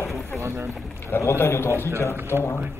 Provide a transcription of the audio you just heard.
La Bretagne authentique, hein, dit-on. Hein.